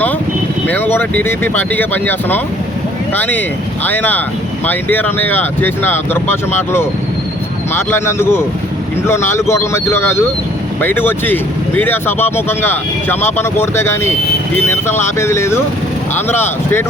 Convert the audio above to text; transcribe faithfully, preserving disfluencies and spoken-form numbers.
మేము కూడా టీడీపీ పార్టీకే పనిచేస్తున్నాం. కానీ ఆయన మా ఎన్టీఆర్ అన్నయ్య చేసిన దుర్భాష మాటలు మాట్లాడినందుకు ఇంట్లో నాలుగు గోడల మధ్యలో కాదు, బయటకు వచ్చి మీడియా సభాముఖంగా క్షమాపణ కోరితే కానీ ఈ నిరసనలు ఆపేది లేదు. ఆంధ్ర స్టేట్.